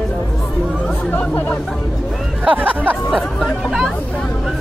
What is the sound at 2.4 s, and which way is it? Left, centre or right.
Speech, centre.